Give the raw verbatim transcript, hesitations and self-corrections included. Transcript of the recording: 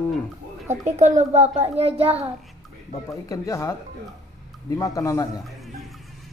Tapi kalau bapaknya jahat. Bapak ikan jahat, dimakan anaknya.